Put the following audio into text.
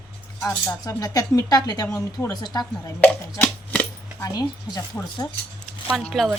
अर्धा चमचा त्यात मीठ टाकले, त्यामुळे मी थोडंसं टाकणार आहे मीठ त्याच्यात. आणि ह्याच्यात थोडंसं कॉर्नफ्लॉवर.